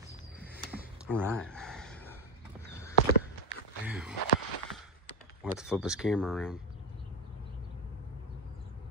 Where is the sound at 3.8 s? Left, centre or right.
Centre.